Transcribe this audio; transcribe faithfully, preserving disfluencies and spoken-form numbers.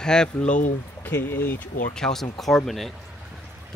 Have low K H or calcium carbonate.